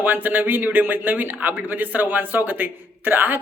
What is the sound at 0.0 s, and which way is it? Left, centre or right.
A man's voice, right.